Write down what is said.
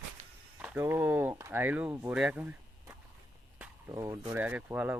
তো আহিলোঁ বঢ়িয়াকৈ, তো বঢ়িয়াকৈ খোৱালা।